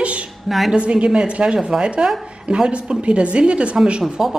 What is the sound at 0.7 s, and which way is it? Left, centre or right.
A woman's voice, right.